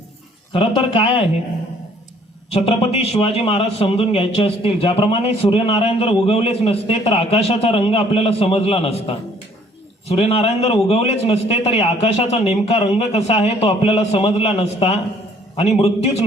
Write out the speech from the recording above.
खरं तर काय आहे, छत्रपती शिवाजी महाराज समजून घ्यायचे असतील, ज्याप्रमाणे सूर्यनारायण जर उगवलेच नसते तर आकाशाचा रंग आपल्याला समजला नसता. सूर्यनारायण जर उगवलेच नसते तर या आकाशाचा नेमका रंग कसा आहे तो आपल्याला समजला नसता आणि मृत्यूच.